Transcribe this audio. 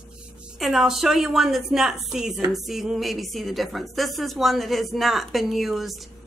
And I'll show you one that's not seasoned so you can maybe see the difference. This is one that has not been used.